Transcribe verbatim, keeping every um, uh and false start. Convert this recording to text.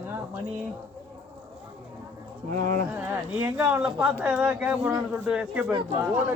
மணி. வேணாம் வேணாம். ஆ, நீ எங்க அவங்கள பார்த்தா ஏதாவது கேட்க போறான்னு சொல்லிட்டு எஸ்கேப் ஆயிருப்பா.